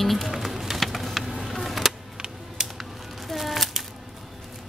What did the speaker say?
Ini.